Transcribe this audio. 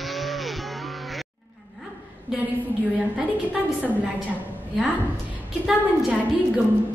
Anak-anak, dari video yang tadi kita bisa belajar ya. Kita menjadi